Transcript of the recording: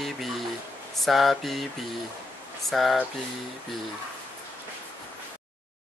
B, sa B B, sa B B.